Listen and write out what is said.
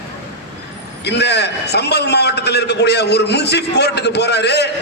இந்த சம்பல் மாவட்டத்தில் இருக்கக்கூடிய ஒரு முன்சிப் கோர்ட்டுக்கு போறாரு.